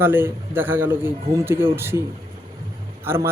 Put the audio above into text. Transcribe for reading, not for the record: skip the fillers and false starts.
সকালে দেখা গেল কি ঘুম থেকে উঠছি আর।